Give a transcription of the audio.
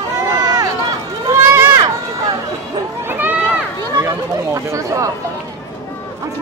女人衝我啫。